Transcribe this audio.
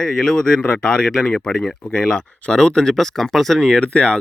70ன்ற டார்கெட்டில் நீங்கள் படிங்க, ஓகேங்களா? ஸோ 65+ கம்பல்சரி நீங்கள் எடுத்தே ஆகணும்.